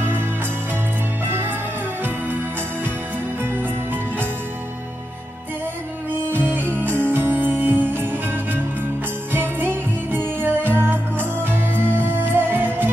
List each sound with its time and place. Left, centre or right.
3.4 s music: right
6.2 s music: right